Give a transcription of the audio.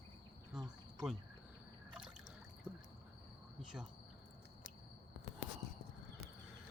No, płyń. Misia.